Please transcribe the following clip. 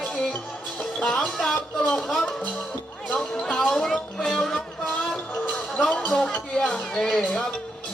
อีกสามดาวตลกครับ น้องเต๋าน้องเบลน้องบาสน้องโนเกียนี่ครับ